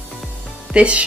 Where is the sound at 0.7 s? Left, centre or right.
Right.